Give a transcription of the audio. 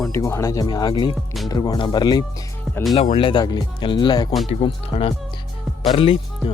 ಅಕೌಂಟಿಗೂ ಹಣ ಜಮೆ ಆಗಲಿ, ಎಲ್ರಿಗೂ ಹಣ ಬರಲಿ, ಎಲ್ಲ ಒಳ್ಳೆಯದಾಗಲಿ, ಎಲ್ಲ ಅಕೌಂಟಿಗೂ ಹಣ ಬರಲಿ.